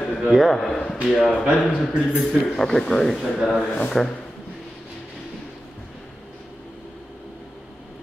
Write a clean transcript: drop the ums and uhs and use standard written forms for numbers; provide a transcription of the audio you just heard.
Yeah. The bedrooms are pretty big too. Okay, great. Check that out. Yeah. Okay.